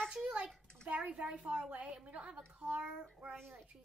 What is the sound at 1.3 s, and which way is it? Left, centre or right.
Speech, centre.